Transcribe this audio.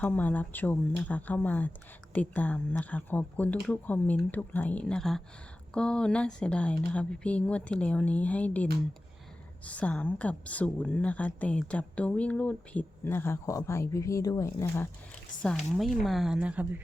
เข้ามารับชมนะคะ เข้ามาติดตามนะคะ ขอบคุณทุกๆคอมเมนต์ทุกไลค์นะคะ ก็น่าเสียดายนะคะพี่ๆงวดที่แล้วนี้ให้เด่น 3 กับ 0 นะคะ แต่จับตัววิ่งลูดผิดนะคะ ขออภัยพี่ๆด้วยนะคะ 3 ไม่มานะคะ